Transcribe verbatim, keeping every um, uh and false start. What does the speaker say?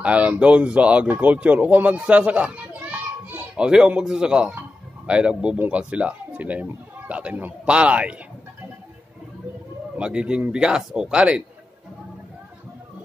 Ay nandun sa agriculture o kung magsasaka. Kasi ang magsasaka ay nagbubungkal sila. Sila yung tatanim ng palay. Magiging bigas o kanin.